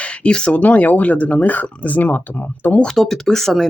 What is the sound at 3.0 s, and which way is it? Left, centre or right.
Speech, centre.